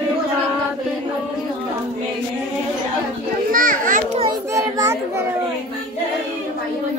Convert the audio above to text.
मम्मा, आप थोड़ी देर बाद करो।